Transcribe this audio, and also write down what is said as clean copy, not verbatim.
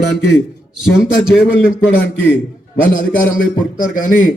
సొంత జేబులు నింపుకోవడానికి వాళ్ళు అధికారం వైపు పొరుకుతారు. కానీ.